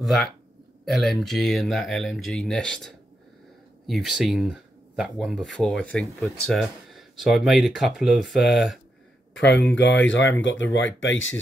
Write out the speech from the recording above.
That LMG and that LMG nest. You've seen that one before, I think. But so I've made a couple of prone guys. I haven't got the right bases.